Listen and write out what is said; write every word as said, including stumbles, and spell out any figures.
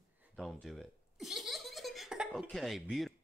Don't do it. Okay, beautiful.